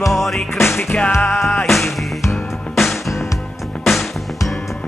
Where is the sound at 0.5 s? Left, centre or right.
Left.